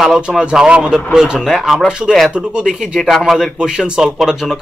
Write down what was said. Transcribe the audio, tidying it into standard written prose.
আলোচনা যাওয়া আমাদের প্রয়োজন নয়, আমরা শুধু এতটুকু দেখি যেটা আমাদের কোশ্চেন সলভ করার জন্য।